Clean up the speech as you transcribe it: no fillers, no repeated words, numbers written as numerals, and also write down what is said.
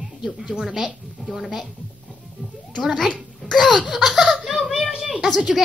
You wanna bet? You wanna bet? You wanna bet? No, Mayoshi! That's what you get.